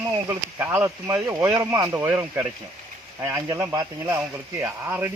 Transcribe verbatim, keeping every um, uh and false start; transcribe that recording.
உங்களுக்கு காலத்து மாதிரியே உயரமும் அந்த உயரம் கிடைக்கும். அ- அங்கெல்லாம் பார்த்தீங்களா, அவங்களுக்கு ஆறடி.